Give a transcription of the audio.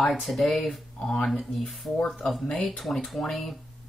Today on the 4th of May 2020.